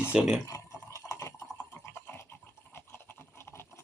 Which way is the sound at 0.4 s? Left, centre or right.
Left.